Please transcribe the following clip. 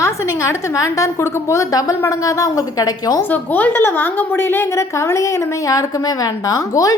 காசு நீங்க அடுத்து வேண்டான்னு கொடுக்கும்போது டபுள் மடங்கா தான் உங்களுக்கு கிடைக்கும். ஸோ கோல்டுல வாங்க முடியலங்கிற கவலையே இனிமே யாருக்குமே வேண்டாம். கோல்டு.